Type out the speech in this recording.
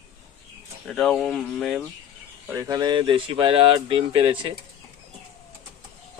এটাও মেল। আর এখানে দেশি পায়রা ডিম পেরেছে।